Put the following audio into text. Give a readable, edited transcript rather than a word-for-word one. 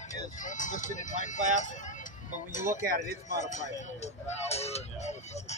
Is listed in my class, but when you look at it, it's modified.